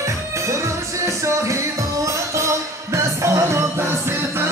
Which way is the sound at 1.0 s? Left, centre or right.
Right.